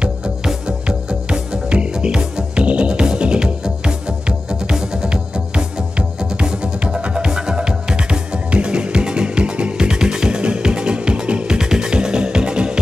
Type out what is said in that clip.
(no speech)